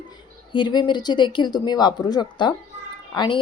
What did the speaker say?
हिरवी मिरची देखील तुम्ही वापरू शकता. आणि